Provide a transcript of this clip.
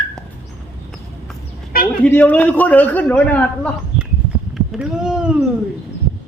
โอ้ทีเดียวเลยทุกคนเออขึ้นเลยนะละ มาดู